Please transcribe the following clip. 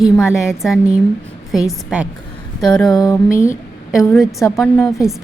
हिमालयाचा नीम face pack. तर मी एव्हरेजचा पण फेस.